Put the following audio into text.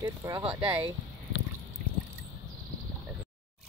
Good for a hot day.